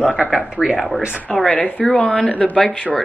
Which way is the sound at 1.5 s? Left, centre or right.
Left.